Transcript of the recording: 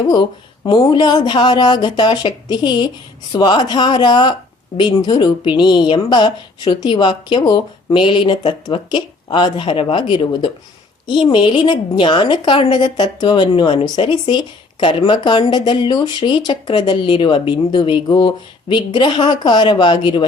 ಮೂಲಾಧಾರಾಗತ ಶಕ್ತಿ ಸ್ವಾಧಾರ ಬಿಂದುರೂಪಿಣಿ ಎಂಬ ಶ್ರುತಿವಾಕ್ಯವು ಮೇಲಿನ ತತ್ವಕ್ಕೆ ಆಧಾರವಾಗಿರುವುದು. ಈ ಮೇಲಿನ ಜ್ಞಾನಕಾಂಡದ ತತ್ವವನ್ನು ಅನುಸರಿಸಿ ಕರ್ಮಕಾಂಡದಲ್ಲೂ ಶ್ರೀಚಕ್ರದಲ್ಲಿರುವ ಬಿಂದುವಿಗೂ ವಿಗ್ರಹಾಕಾರವಾಗಿರುವ.